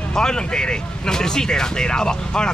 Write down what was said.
好，两块咧，两块四块六块啦，好无？好啦。